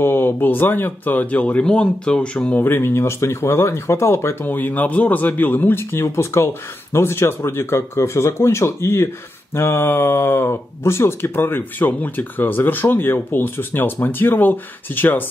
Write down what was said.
Был занят, делал ремонт, в общем, времени ни на что не хватало, поэтому и на обзоры забил, и мультики не выпускал. Но вот сейчас вроде как все закончил, и Брусиловский прорыв, все, мультик завершен, я его полностью снял, смонтировал. Сейчас